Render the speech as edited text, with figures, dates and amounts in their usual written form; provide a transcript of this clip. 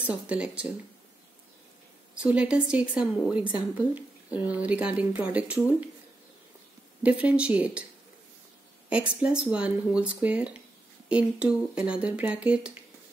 Of the lecture. So let us take some more example regarding product rule. Differentiate x plus 1 whole square into another bracket.